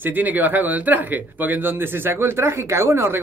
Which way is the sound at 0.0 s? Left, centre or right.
Right.